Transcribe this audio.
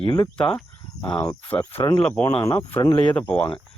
இழுத்தா ஃப்ரண்டில் போனாங்கன்னா ஃப்ரண்ட்லேயே தான் போவாங்க.